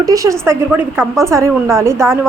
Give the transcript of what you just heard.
Beauticians దగ్గర కూడా ఇవి కంపల్సరీ ఉండాలి. దాని.